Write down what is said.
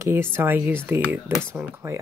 So I use this one quite